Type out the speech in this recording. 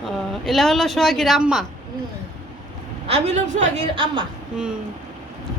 এলা হলো সোহাগীর আম্মা। আমি হলাম সোহাগীর আম্মা। হুম।